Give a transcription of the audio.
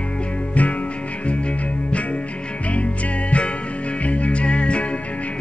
Angel, angel.